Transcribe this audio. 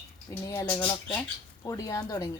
പിന്നെ ഈ ഇലകളൊക്കെ പൊടിയാൻ തുടങ്ങി.